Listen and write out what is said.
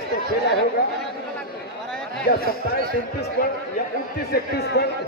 तो खेला होगा या 27-29 पर या 29-31 पर।